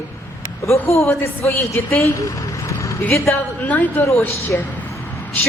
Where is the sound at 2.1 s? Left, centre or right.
Left.